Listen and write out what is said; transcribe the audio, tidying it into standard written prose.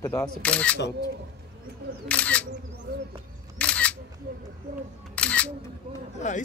Pedaço e põe esse outro. Ah,